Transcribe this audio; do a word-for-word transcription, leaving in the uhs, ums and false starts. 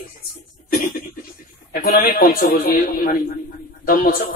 এখন আমি পঞ্চবর্গীয় মানে ধম্মচক্র।